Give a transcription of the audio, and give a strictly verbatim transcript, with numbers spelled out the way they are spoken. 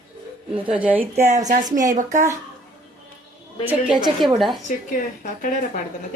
ತೋಜ ಇತ್ತೆ ಸಾಸ್ಮಿ ಆಯ್ ಬಕ್ಕ ಚಕ್ಕೆ ಚಕ್ಕೆ ಬುಡ. ಚಕ್ಕೆ ಆ ಕಡೆ ಪಾಡ್ದನ.